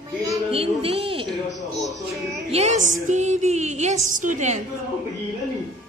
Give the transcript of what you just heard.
Hindi. Seryoso ako. Sorry. Yes, baby. Yes, student. Hindi ko naman pigilan eh.